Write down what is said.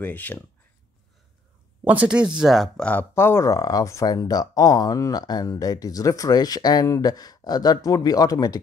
Once it is power off and on, and it is refresh, and that would be automatic.